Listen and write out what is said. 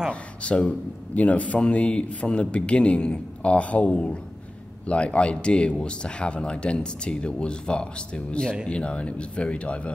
So, you know, from the beginning, our whole like idea was to have an identity that was vast. It was, you know, and it was very diverse.